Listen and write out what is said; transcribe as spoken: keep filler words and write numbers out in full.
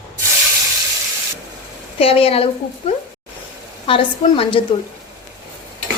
தேவையான அளவுக்கு உப்பு, அரை ஸ்பூன் மஞ்சத்தூள்.